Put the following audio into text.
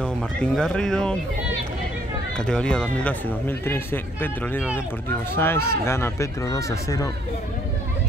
Martín Garrido, categoría 2012-2013, Petrolero Deportivo Sáez, gana Petro 2-0.